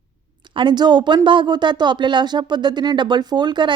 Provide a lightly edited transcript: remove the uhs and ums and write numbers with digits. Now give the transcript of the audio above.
आणि जो ओपन भाग होता तो आपल्याला अशा पद्धतीने डबल फोल्ड करायचा.